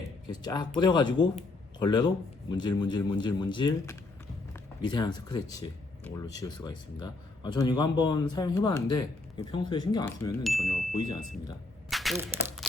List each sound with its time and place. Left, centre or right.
0.3 s speech: centre
10.4 s speech: centre
11.9 s a sound: centre